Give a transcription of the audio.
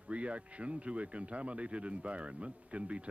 Reaction to a contaminated environment can be